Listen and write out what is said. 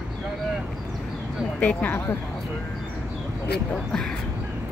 Nag-take nga ako dito.